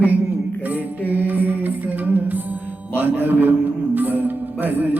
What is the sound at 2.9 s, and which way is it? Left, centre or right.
Music, right.